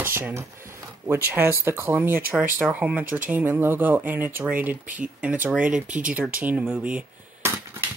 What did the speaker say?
Which has the Columbia TriStar Home Entertainment logo, and it's a rated PG-13 movie.